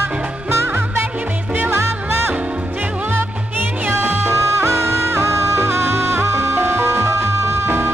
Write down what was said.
My baby, still I love to look in your eyes.